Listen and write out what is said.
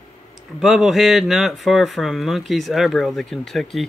Bubblehead, not far from Monkey's Eyebrow, the Kentucky.